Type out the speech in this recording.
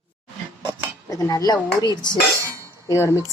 இது நல்லா ஊறிடுச்சு. இது ஒரு மிக்ஸ்.